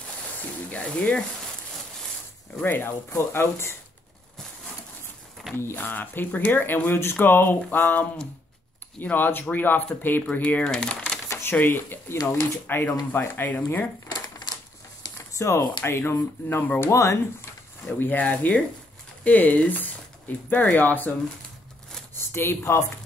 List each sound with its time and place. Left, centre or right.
0.4 s sizzle: left
2.6 s speech: left
5.6 s speech: left; by 11.1 s centre
11.2 s a sound: left
11.5 s speech: left
14.1 s crumpling: left
15.1 s a sound: left
15.8 s speech: left
16.2 s speech: left
16.9 s speech: left
17.8 s speech: left
22.1 s a sound: left
22.6 s speech: left